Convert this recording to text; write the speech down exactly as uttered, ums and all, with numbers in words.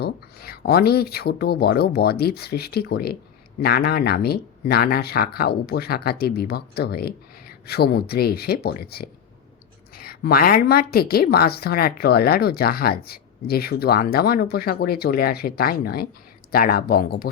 অনেক ছোট বড় বদ্বীপ সৃষ্টি করে নানা নামে নানা শাখা উপশাখাতে বিভক্ত হয়ে সমুদ্রে এসে পড়েছে। মায়ানমার থেকে মাছ ধরা ট্রলার ও জাহাজ যে শুধু আন্দামান উপসাগরে চলে আসে তাই নয়, তারা বঙ্গোপসাগর।